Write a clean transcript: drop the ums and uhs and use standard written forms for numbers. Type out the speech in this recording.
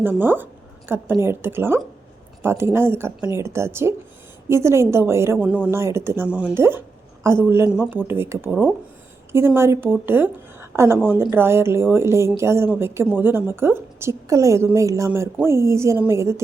நம்ம கட் பண்ணி எடுத்துக்கலாம். பார்த்திங்கன்னா இது கட் பண்ணி எடுத்தாச்சு. இதில் இந்த ஒயரை ஒன்று ஒன்றா எடுத்து நம்ம வந்து அது உள்ளே நம்ம போட்டு வைக்க போகிறோம். இது மாதிரி போட்டு நம்ம வந்து ட்ராயர்லேயோ இல்லை எங்கேயாவது நம்ம வைக்கும் போது நமக்கு சிக்கல்லாம் எதுவுமே இல்லாமல் இருக்கும். ஈஸியாக நம்ம எது.